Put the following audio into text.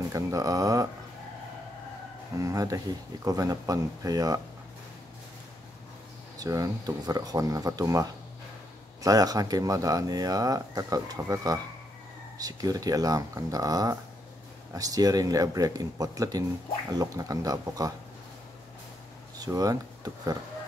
Kan dah a, heta hi eco van a pan phei a, chuan tukverh hawn a va tum a, tlaiah khan keimah dah a nia, ka kalh tha vek a, security alarm kan dah a, a steering leh a brake in pawt tlatin a lock na kan dah bawk a, chuan tukverh.